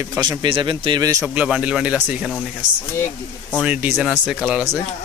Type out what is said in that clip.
Collection পেয়ে যাবেন। তো এর বাইরে সবগুলো বান্ডিল বান্ডিল আছে, এখানে অনেক আছে, অনেক ডিজাইন আছে, কালার আছে।